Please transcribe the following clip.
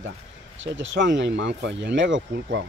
실제 수확량이 많고 열매가 굵고.